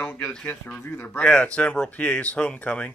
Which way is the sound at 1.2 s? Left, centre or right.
Centre.